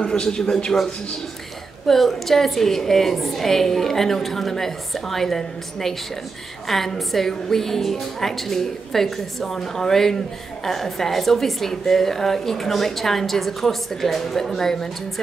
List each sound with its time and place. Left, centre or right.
0.0 s a man's voice: centre
1.9 s a woman's voice: centre